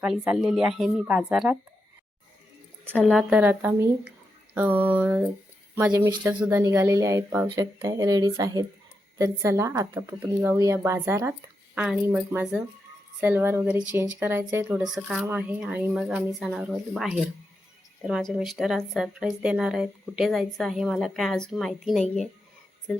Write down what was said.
सकाळी चाललेली आहे मी बाजारात. चला तर आता मी माझे मिस्टरसुद्धा निघालेले आहेत, पाहू शकताय, रेडीच आहेत. तर चला आता आपण जाऊया बाजारात आणि मग माझं सलवार वगैरे चेंज करायचं आहे, थोडंसं काम आहे आणि मग आम्ही जाणार आहोत बाहेर. तर माझे मिस्टर आज सरप्राईज देणार आहेत. कुठे जायचं आहे मला काय अजून माहिती नाही आहे. चल.